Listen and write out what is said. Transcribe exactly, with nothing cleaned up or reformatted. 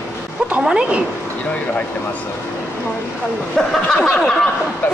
これ玉ねぎ。いろいろ入ってます。